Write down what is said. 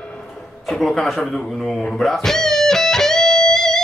Se eu colocar na chave no braço.